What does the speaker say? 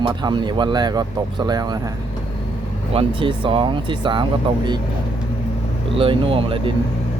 มาทำนี่วันแรกก็ตกซะแล้วนะฮะ วันที่สองที่สามก็ตกอีก เลยน่วมเลยดิน